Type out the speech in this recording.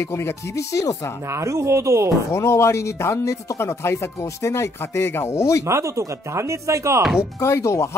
え込みが厳しいのさ。なるほど。その割に断熱とかの対策をしてない家庭が多い。窓とか断熱材か。北海道は。